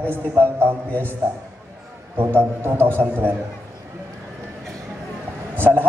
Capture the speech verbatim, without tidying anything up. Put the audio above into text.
Festival Town Fiesta twenty twelve. Sa lahat